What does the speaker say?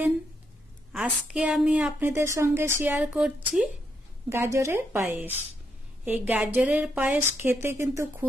আজকে আমি আপনাদের সঙ্গে শেয়ার করছি গাজরের পায়েস। এই গাজরের পায়েস খেতে কিন্তু খুব